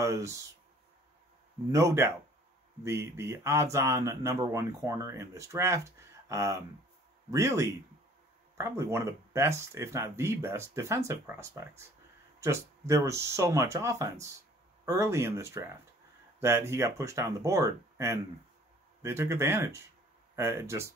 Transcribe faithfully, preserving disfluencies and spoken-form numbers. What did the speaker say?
Was no doubt the, the odds-on number one corner in this draft. Um, really, probably one of the best, if not the best, defensive prospects. Just there was so much offense early in this draft that he got pushed down the board, and they took advantage. Uh, just